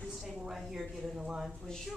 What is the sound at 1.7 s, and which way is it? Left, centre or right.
Speech, centre.